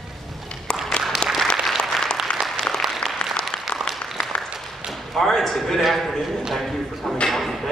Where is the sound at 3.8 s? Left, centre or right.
Centre.